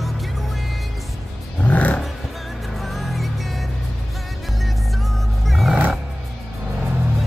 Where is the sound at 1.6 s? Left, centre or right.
Centre.